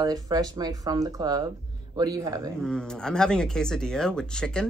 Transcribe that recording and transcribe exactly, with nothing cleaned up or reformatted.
Fresh made from the club. What are you having? Mm, I'm having a quesadilla with chicken.